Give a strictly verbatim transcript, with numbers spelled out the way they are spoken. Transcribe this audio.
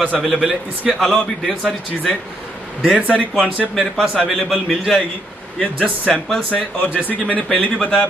पास available है। इसके अलावा भी ढेर सारी चीज़ें, ढेर सारी कॉन्सेप्ट मेरे पास अवेलेबल मिल जाएगी। ये जस्ट सैंपल्स है और जैसे कि मैंने पहले भी बताया।